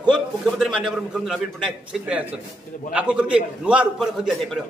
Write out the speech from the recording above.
ଖୋଦ୍ ମୁଖ୍ୟମନ୍ତ୍ରୀ, ମାନ୍ୟବର ମୁଖ୍ୟମନ୍ତ୍ରୀ ନବୀନ ପଟ୍ଟନାୟକ ସେଥିପାଇଁ ଆସିଛନ୍ତି, ଆକୁ କେମିତି ନୂଆ ରୂପରେଖ ଦିଆଯାଇପାରିବ।